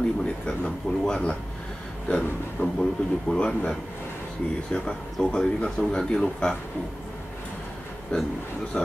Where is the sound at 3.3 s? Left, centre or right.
Centre.